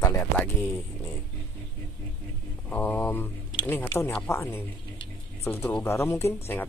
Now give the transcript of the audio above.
Kita lihat lagi nih. Ini nggak tahu nih apaan nih. Filter udara mungkin, saya nggak.